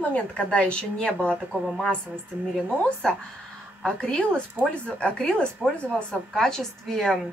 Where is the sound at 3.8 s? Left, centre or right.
Centre.